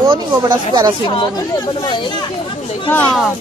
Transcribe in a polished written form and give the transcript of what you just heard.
वो नहीं, वो बड़ा प्यारा सीन वो। हाँ।